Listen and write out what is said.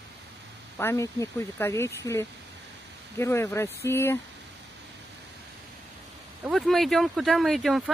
Памятник увековечили героев России. Вот мы идем, куда мы идем?